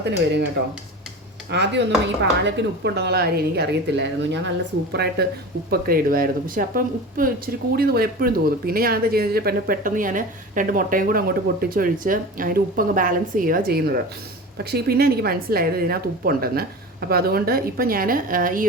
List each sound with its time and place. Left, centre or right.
0.0 s speech: right
1.5 s speech: right